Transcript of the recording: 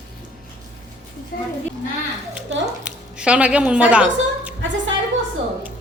না তো। সোনা কেমন মজা? 4 বছর? আচ্ছা, 4 বছর।